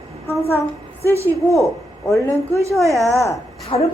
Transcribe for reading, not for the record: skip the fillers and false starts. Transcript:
항상 쓰시고 얼른 끄셔야 다른.